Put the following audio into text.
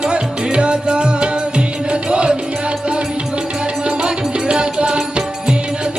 मंदिराचा. दीन सोनियाचा विश्वकर्मा मंदिराचा. दीन.